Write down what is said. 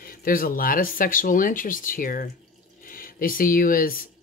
There's a lot of sexual interest here. They see you as